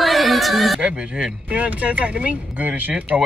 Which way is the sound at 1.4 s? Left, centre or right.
Right.